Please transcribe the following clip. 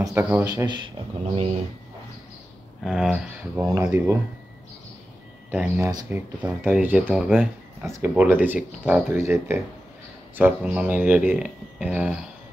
নাস্তা খাওয়া শেষ, এখন আমি রওনা দিব। টাইম নেই, আজকে একটু তাড়াতাড়ি যেতে হবে। আজকে বলে দিয়েছি একটু তাড়াতাড়ি যেতে। সো এখন আমি রেডি।